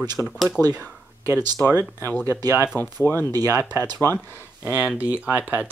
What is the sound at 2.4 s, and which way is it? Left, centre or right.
Speech, right.